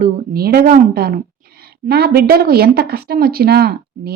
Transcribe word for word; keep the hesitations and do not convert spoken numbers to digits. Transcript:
నీడగా ఉంటాను. నా బిడ్డలకు ఎంత కష్టం వచ్చినా.